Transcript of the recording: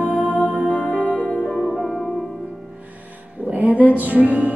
Where the trees.